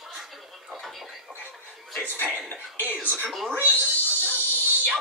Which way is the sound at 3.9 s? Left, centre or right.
Left.